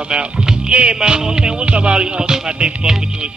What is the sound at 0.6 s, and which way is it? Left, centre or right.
Music, right.